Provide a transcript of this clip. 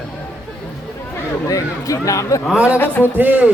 กินน้ำเลย มาแล้วครับสุธี